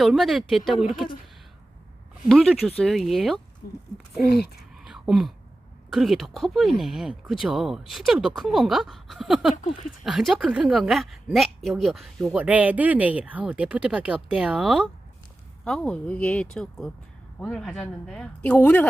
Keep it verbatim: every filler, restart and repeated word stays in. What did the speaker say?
얼마 됐- 됐다고 이렇게 물도 줬어요, 얘요? 오, 어머. 그러게 더 커 보이네. 그죠? 실제로 더 큰 건가? 조금 크지. 아, 조금 큰 건가? 네, 여기요. 요거 레드 네일. 아우, 네 포트밖에 없대요. 아우, 이게 조금. 오늘 가져왔는데요. 이거 오늘.